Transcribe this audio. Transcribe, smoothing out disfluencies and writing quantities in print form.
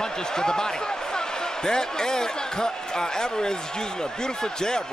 Punches to the body. That and Alvarez is using a beautiful jab.